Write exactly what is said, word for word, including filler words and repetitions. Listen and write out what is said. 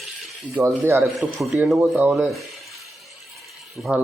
জল দিয়ে আর একটু ফুটিয়ে নেবো, তাহলে ভালো।